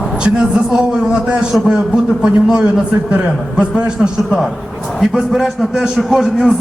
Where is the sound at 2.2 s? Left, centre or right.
Centre.